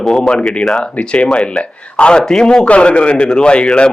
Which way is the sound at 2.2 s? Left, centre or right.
Centre.